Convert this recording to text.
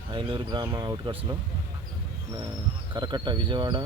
ఐనూరు గ్రామ అవుట్కట్స్లో కరకట్ట విజయవాడ.